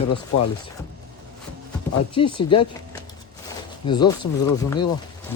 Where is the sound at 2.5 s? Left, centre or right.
Centre.